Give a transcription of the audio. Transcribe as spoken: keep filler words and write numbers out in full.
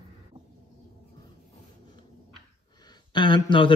And now the